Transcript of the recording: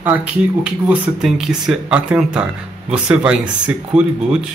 Aqui, o que você tem que se atentar? Você vai em Secure Boot.